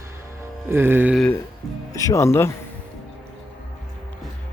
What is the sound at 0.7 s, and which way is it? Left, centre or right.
Speech, centre.